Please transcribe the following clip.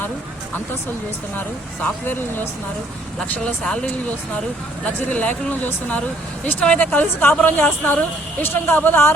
అంతస్తులు చూస్తున్నారు, సాఫ్ట్వేర్లు చూస్తున్నారు, లక్షల్లో శాలరీలు చూస్తున్నారు, లగ్జరీ లైఫ్లను చూస్తున్నారు. ఇష్టమైతే కలిసి కాపురం చేస్తున్నారు, ఇష్టం కాకపోతే.